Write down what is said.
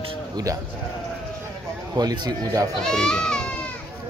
Uda, quality Uda for breeding.